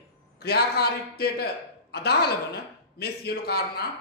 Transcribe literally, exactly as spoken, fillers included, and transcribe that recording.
ක්‍රියාකාරීත්වයට අදාළ වන මේ සියලු කාරණා.